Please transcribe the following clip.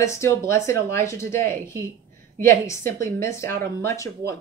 Is still blessing Elijah today. Yet he simply missed out on much of what